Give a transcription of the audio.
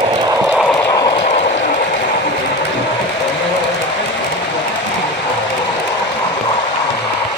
(no speech)